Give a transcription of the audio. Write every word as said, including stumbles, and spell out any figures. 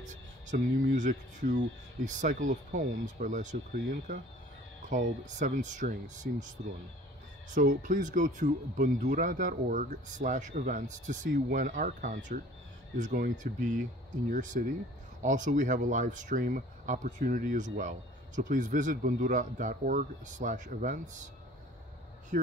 Some new music to a cycle of poems by Lesya Ukrainka called Seven Strings, Сім Струн. So please go to bandura dot org slash events to see when our concert is going to be in your city. Also, we have a live stream opportunity as well. So please visit bandura dot org slash events. Here.